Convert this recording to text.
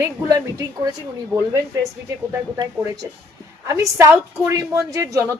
অনেকগুলো মিটিং করেছেন, উনি বলবেন প্রেস মিটে কোথায় কোথায় করেছেন। আমি সাউথ করিমগঞ্জের জনতা।